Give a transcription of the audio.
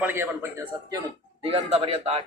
ಪನ್ಪಂಚಿನ ಸತ್ಯನು ದಿಗಂತ ಪರ್ಯಂತ.